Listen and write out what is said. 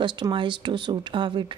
Customized to suit a.